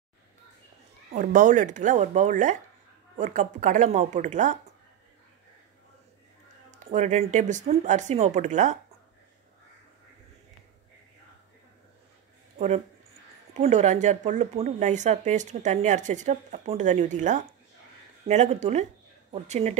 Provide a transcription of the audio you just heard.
ஒரு பவுல் எடுத்துக்கலாம். ஒரு பவுலில் ஒரு கப்பு கடலை மாவு போட்டுக்கலாம். ஒரு 2 டேபிள் ஸ்பூன் அரிசி மாவு போட்டுக்கலாம். ஒரு பூண்டு ஒரு 5-6 பல்லு பூண்டு நைஸாக பேஸ்ட் தண்ணி அரைச்சி வச்சுட்டு பூண்டு தண்ணி ஊற்றிக்கலாம். மிளகுத்தூள் ஒரு சின்ன.